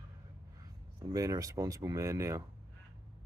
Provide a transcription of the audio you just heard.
I'm being a responsible man now.